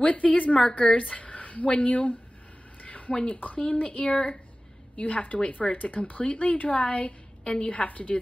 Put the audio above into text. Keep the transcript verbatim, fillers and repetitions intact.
With these markers, when you when you clean the ear, you have to wait for it to completely dry, and you have to do